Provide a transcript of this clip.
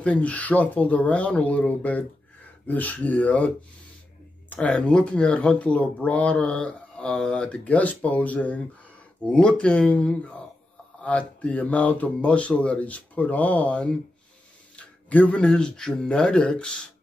Things shuffled around a little bit this year, and looking at Hunter Labrada at the guest posing, looking at the amount of muscle that he's put on, given his genetics,